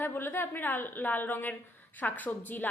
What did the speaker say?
বলে দেয় আপনি লাল লাল রঙের শাকসবজি, লাল।